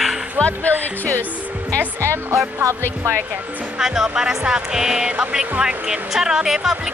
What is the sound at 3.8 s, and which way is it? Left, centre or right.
Speech, centre.